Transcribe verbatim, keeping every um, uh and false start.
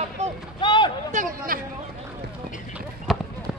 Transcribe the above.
Tang na.